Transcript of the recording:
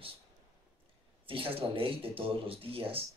Fijas la ley de todos los días.